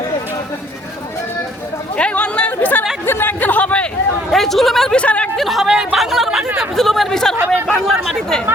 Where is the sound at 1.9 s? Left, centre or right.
Centre.